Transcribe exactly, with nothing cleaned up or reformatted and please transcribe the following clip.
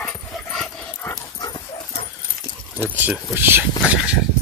그렇지. 으쌰. 가자, 가자.